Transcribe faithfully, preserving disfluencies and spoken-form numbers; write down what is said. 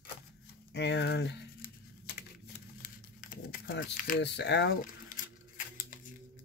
And we'll punch this out.